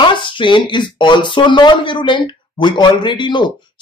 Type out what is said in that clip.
strain is also non-virulent, we already know.